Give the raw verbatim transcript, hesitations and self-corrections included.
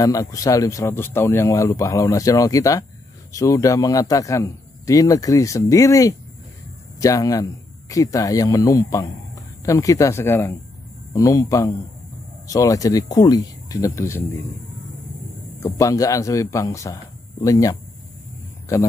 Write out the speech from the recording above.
Agus Salim seratus tahun yang lalu, pahlawan nasional kita, sudah mengatakan di negeri sendiri jangan kita yang menumpang. Dan kita sekarang menumpang seolah jadi kuli di negeri sendiri. Kebanggaan sebagai bangsa lenyap karena